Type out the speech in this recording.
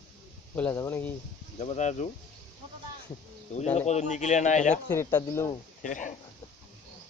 বলে যাবো নাকি? যাবো তাজু ওই জন্য কত নিকলে না। থ্রেটটা দিল।